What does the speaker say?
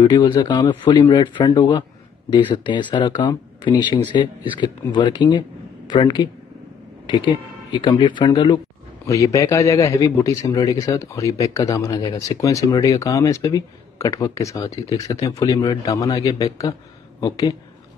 Beautiful सा काम है, full embroidered front होगा, देख सकते हैं सारा काम फिनिशिंग से इसके वर्किंग है फ्रंट की, ठीक है। ये कंप्लीट फ्रंट का लुक और ये बैक आ जाएगा हैवी बूटी एम्ब्रॉयडरी के साथ और ये बैक का दामन आ जाएगा। सीक्वेंस एम्ब्रॉयडरी का काम है इस पर भी कटवर्क के साथ ही देख सकते हैं, फुल एम्ब्रॉयडरी दामन आ गया बैक का, ओके।